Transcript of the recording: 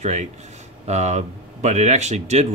But it actually did.